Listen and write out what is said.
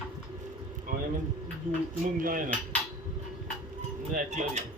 เอาให้มันอยู่มึงย่อยน่ะ ไม่ได้เที่ยวดิ